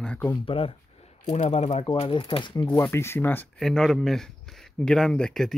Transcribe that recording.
A comprar una barbacoa de estas guapísimas, enormes, grandes que tiene.